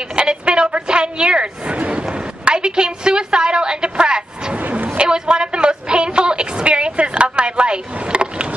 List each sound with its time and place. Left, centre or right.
0.1 s vehicle: right
2.4 s a woman's voice: right
4.9 s a sound: centre